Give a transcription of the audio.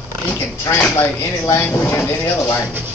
He can translate any language into any other language.